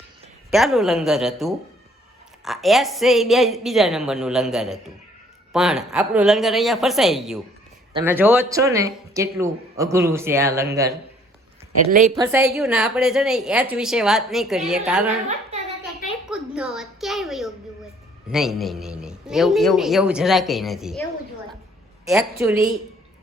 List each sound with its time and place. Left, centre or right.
0.5 s a man's voice: centre
11.9 s a woman's voice: right
12.1 s speech: centre
12.4 s a man's voice: centre
16.3 s a sound: centre
18.3 s a man's voice: centre
22.0 s a man's voice: centre